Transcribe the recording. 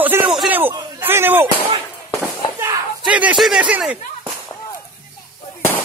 Sini, Bu, sini, Bu. Sini, Bu. Sini, sini, sini.